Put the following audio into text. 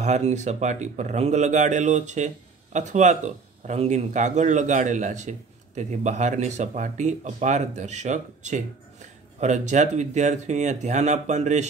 બહારની સપાટી પર રંગ લગાડેલો છે અથવા તો રંગીન કાગળ લગાડેલા છે, તેથી બહારની સપાટી અપારદર્શક છે. ફરજિયાત વિદ્યાર્થીઓ અહીંયા ધ્યાન આપવાનું રહેશે.